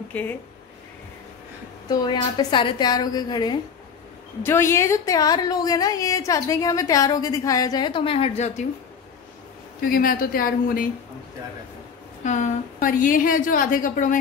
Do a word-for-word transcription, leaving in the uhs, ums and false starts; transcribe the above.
Okay, तो यहाँ पे सारे तैयार होके खड़े हैं। जो ये जो तैयार लोग हैं ना, ये चाहते हैं कि हमें तैयार होके दिखाया जाए, तो मैं हट जाती हूँ क्योंकि मैं तो तैयार हूँ नहीं। हम तो तैयार रहते हैं। हाँ, और ये है जो आधे कपड़ों में।